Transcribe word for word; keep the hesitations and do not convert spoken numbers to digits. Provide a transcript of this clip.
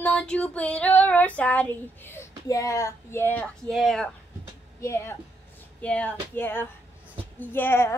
On Jupiter or Saturn. Yeah, yeah, yeah, yeah, yeah, yeah, yeah.